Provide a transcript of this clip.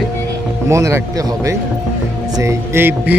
মনে রাখতে হবে যে এই।